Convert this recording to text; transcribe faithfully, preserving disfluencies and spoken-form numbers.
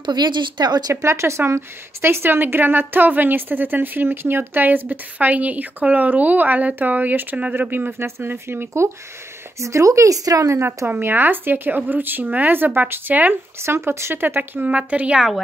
Powiedzieć, te ocieplacze są z tej strony granatowe. Niestety ten filmik nie oddaje zbyt fajnie ich koloru, ale to jeszcze nadrobimy w następnym filmiku. Z drugiej strony natomiast, jak je obrócimy, zobaczcie, są podszyte takim materiałem.